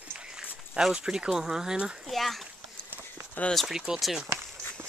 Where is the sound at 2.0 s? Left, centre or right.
Centre.